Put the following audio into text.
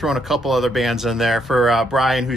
Throwing a couple other bands in there for Brian, who